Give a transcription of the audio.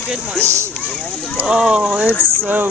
Good one. Oh, it's so